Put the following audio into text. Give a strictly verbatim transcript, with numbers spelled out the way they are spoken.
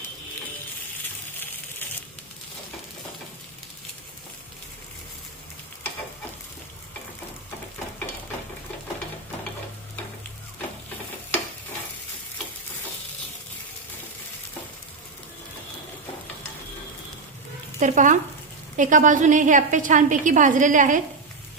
तर पहा, एका बाजूने हे आप्पे छानपैकी भाजलेले आहेत.